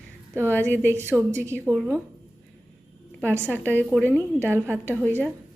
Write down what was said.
তো আজকে দেখি সবজি কী করব, পাট শাকটাকে করে নিই, ডাল ভাতটা হয়ে যাক।